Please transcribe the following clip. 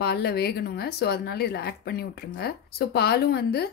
பாலில் வேகணுங்க. ஸோ அதனால இதில் ஆட் பண்ணி விட்ருங்க. ஸோ பாலும் வந்து